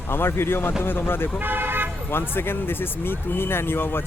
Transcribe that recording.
আমার ভিডিও মাধ্যমে তোমরা দেখো। One second, this is me Tuhin and you are.